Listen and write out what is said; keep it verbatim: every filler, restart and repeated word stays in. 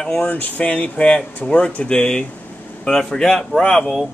Orange fanny pack to work today, but I forgot Bravo.